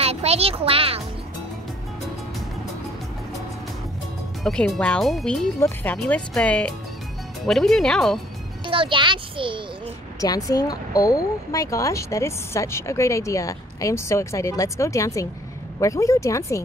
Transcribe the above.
I play the clown. Okay, wow, we look fabulous, but what do we do now? Go dancing. Dancing? Oh my gosh, that is such a great idea. I am so excited. Let's go dancing. Where can we go dancing?